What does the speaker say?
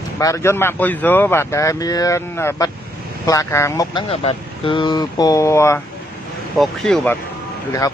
បាទរថយន្តម៉ាក Peugeot បាទដែលមានបិទផ្លាកខាងមុខហ្នឹងបាទគឺពណ៌ខៀវបាទឬគេហៅ។